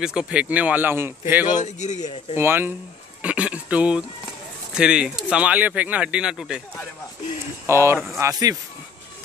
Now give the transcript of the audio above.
इसको फेंकने वाला हूँ, फेंको। गिर गया है। 1 2 3, संभाल के फेंकना, हड्डी ना टूटे। और आसिफ।